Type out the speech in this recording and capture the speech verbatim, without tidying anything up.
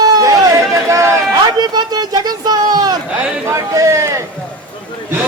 Happy birthday Jagan sir.